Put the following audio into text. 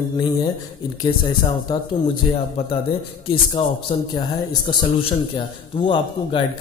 नहीं है, in case ऐसा होता तो मुझे आप बता दें कि इसका ऑप्शन क्या है, इसका सोल्यूशन क्या है, तो वो आपको गाइड।